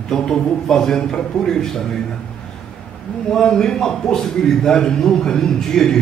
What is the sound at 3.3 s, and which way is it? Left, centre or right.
A man's voice, centre.